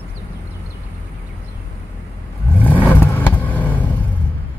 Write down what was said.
(no speech)